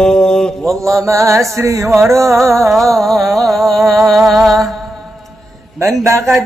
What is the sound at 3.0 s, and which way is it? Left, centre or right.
Music, centre.